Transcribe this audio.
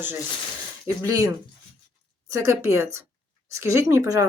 Жесть. І, блін, це капець. Скажіть мені, пожалуйста.